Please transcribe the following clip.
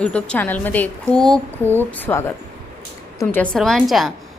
YouTube चॅनलमध्ये खूप खूप स्वागत. तुमच्या सर्वांच्या.